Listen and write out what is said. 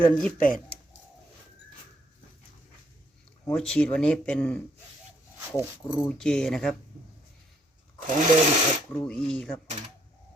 ดือน 28 หัวฉีดวันนี้เป็น 6 รู J นะครับ ของเดิม 6 รู E ครับผม